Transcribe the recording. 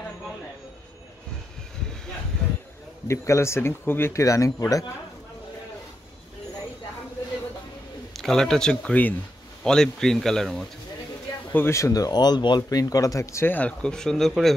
Deep colour setting, খুবই একটি running product. কালারটা হচ্ছে green, olive green কালারের মধ্যে, খুবই সুন্দর। অল বল প্রিন্ট করা থাকছে আর খুব সুন্দর করে।